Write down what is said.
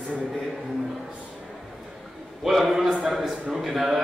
CBT número 2. Hola, muy buenas tardes. Primero que nada,